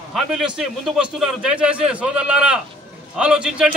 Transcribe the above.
హామీలు ఇస్తే ముందుకు వస్తున్నారు. దయచేసి సోదరులారా ఆలోచించండి.